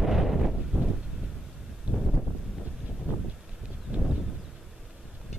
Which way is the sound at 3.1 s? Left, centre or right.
Right.